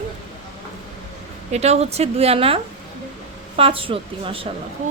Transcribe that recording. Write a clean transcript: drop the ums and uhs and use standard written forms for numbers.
এটাও হচ্ছে 2 আনা 5 রতি, মাশাআল্লাহ। খুব।